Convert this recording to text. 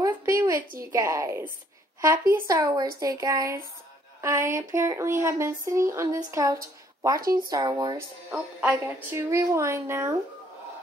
Be with you guys. Happy Star Wars Day, guys. I apparently have been sitting on this couch watching Star Wars. Oh, I got to rewind now.